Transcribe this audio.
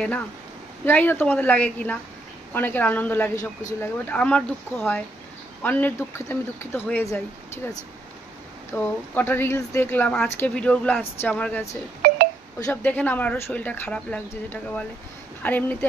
না, জানি না তোমাদের লাগে কি না, অনেকের আনন্দ লাগে, সব কিছু লাগে, বাট আমার দুঃখ হয়, অন্যের দুঃখেতে আমি দুঃখিত হয়ে যাই, ঠিক আছে। তো কটা রিলস দেখলাম, আজকে ভিডিওগুলো আসছে আমার কাছে, ওসব দেখে না আমার আরও শরীরটা খারাপ লাগছে যেটাকে বলে। আর এমনিতে।